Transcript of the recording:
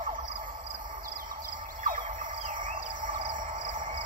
(no speech)